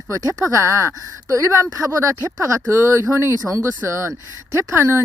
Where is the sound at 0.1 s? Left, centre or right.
Right.